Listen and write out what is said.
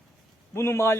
Bunu